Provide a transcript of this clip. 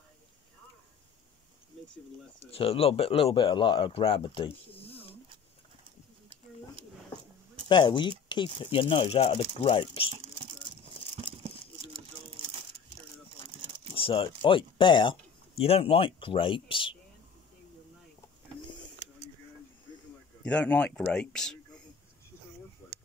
So a little bit of like a grabby. Bear, will you keep your nose out of the grapes? So, oi, Bear, you don't like grapes. You don't like grapes.